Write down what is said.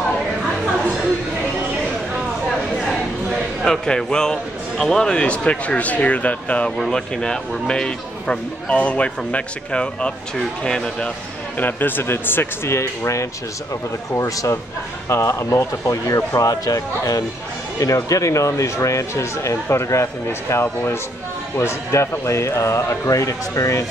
Okay, well, a lot of these pictures here that we're looking at were made from all the way from Mexico up to Canada, and I visited 68 ranches over the course of a multiple year project. And you know, getting on these ranches and photographing these cowboys was definitely a great experience.